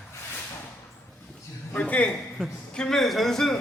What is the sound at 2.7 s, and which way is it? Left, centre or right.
Speech, centre.